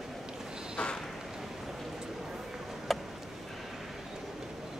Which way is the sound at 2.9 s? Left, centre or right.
Centre.